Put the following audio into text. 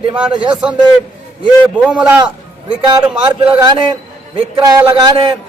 Demand చేస్తుంది. ఈ భూముల రికార్డు మార్పులు కానీ విక్రయాలు కానీ.